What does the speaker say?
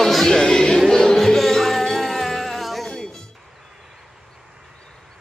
Dansen. Echt niet.